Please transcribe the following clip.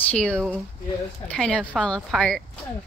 To kind of fall apart.